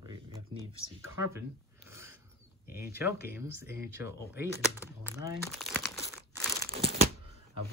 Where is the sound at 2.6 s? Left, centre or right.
Left.